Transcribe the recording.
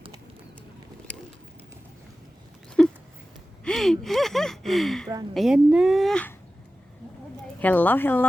Ayan na. Hello, hello.